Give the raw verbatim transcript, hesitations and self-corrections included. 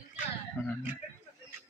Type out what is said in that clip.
Hmm.